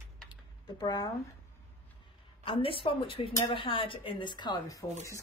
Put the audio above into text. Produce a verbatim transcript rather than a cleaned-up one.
The brown. And this one, which we've never had in this colour before, which is